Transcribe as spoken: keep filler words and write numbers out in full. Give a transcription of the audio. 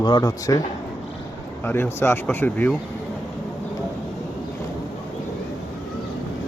ভরাট হচ্ছে। আর এই হচ্ছে আশপাশের ভিউ।